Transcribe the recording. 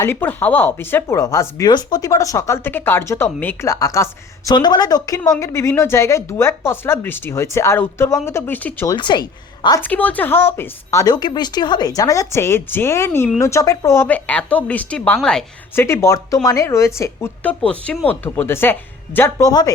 আলিপুর হাওয়া অফিসের পূর্বাভাস, বৃহস্পতিবার সকাল থেকে কার্যত মেঘলা আকাশ। সন্ধ্যাবেলায় দক্ষিণবঙ্গের বিভিন্ন জায়গায় দু এক পশলা বৃষ্টি হয়েছে, আর উত্তরবঙ্গে তো বৃষ্টি চলছেই। আজ কি বলছে হাওয়া অফিস, আদৌ কি বৃষ্টি হবে? জানা যাচ্ছে যে নিম্নচাপের প্রভাবে এত বৃষ্টি বাংলায়, সেটি বর্তমানে রয়েছে উত্তর পশ্চিম মধ্যপ্রদেশে, যার প্রভাবে।